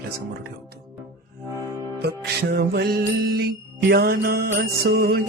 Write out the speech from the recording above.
आपल्यासमोर ठेवतो. पक्षवल्ली याना सोय.